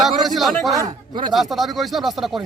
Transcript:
করেছিলাম, করেনি। রাস্তা দাবি করেছিলাম, রাস্তাটা করেনি।